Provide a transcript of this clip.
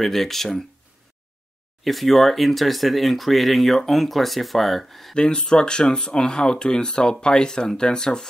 Prediction. If you are interested in creating your own classifier, the instructions on how to install Python, TensorFlow,